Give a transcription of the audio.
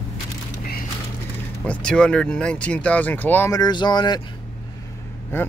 With 219,000 kilometers on it.